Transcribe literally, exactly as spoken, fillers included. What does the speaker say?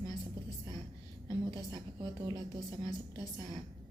มาสัมพุทธัสสะนะโมตัสสะภะคะวะโตอะระหะโตสัมมาสัมพุทธัสสะ